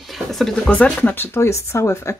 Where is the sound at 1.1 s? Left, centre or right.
Left.